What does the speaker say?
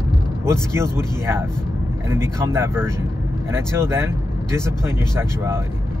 What skills would he have? And then become that version. And until then, discipline your sexuality.